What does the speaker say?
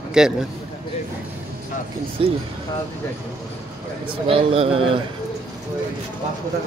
Okay, man. You can see it's well.